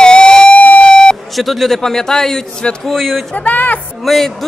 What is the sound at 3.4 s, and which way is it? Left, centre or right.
Speech, left.